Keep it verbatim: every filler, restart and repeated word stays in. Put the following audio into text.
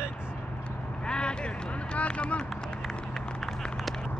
Catch Aman.